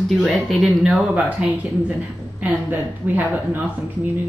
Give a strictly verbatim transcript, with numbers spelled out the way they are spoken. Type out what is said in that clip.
Do it. They didn't know about Tiny Kittens and, and that we have an awesome community.